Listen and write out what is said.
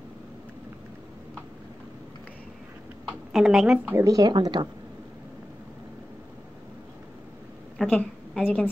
And the magnet will be here on the top. Okay, as you can